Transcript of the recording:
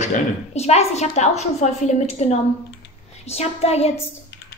Steine. Ich weiß, ich habe da auch schon voll viele mitgenommen. Ich habe da jetzt.